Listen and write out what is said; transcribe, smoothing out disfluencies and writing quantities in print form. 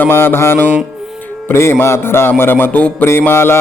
समाधान. प्रेमात राम रमतो प्रेमाला.